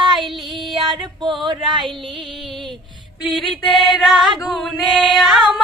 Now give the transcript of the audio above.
আইলি আর পোড়াইলি, পীড়িতের আগুনে।